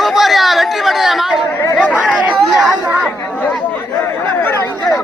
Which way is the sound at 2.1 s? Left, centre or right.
Centre.